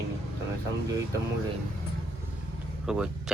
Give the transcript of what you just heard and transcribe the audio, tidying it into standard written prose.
નહીં. તમે સમજો એ તો મુજે નહીં.